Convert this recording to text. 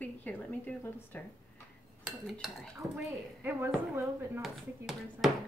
Here, let me do a little stir. Let me try. Oh wait, it was a little bit not sticky for a second.